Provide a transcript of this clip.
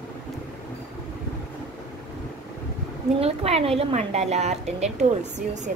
നിങ്ങൾക്ക് വേണമെങ്കിൽ മണ്ഡല ആർട്ടിന്റെ tools use.